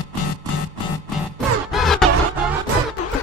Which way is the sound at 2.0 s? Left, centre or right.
Right.